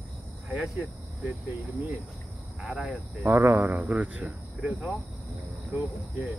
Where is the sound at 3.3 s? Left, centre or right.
Right.